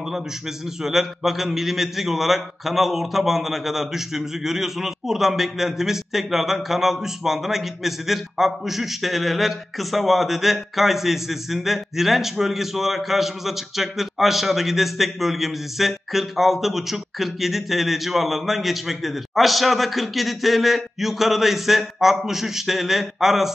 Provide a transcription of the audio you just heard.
Bandına düşmesini söyler. Bakın milimetrik olarak kanal orta bandına kadar düştüğümüzü görüyorsunuz. Buradan beklentimiz tekrardan kanal üst bandına gitmesidir. 63 TL'ler kısa vadede Kayse hissesinde direnç bölgesi olarak karşımıza çıkacaktır. Aşağıdaki destek bölgemiz ise 46,5-47 TL civarlarından geçmektedir. Aşağıda 47 TL, yukarıda ise 63 TL arası.